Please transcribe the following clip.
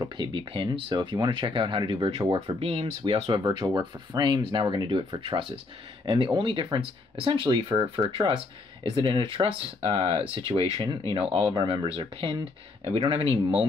Will be pinned. So if you want to check out how to do virtual work for beams, we also have virtual work for frames. Now we're going to do it for trusses. And the only difference essentially for a truss is that in a truss situation, you know, all of our members are pinned and we don't have any